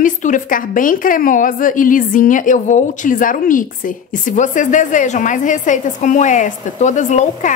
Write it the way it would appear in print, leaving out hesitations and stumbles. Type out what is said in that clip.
Mistura ficar bem cremosa e lisinha, eu vou utilizar o mixer. E se vocês desejam mais receitas como esta, todas low carb,